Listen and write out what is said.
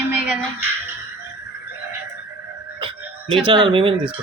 మేమే కదా. నీ ఛానల్ మేమేం తీసుకుంటాం.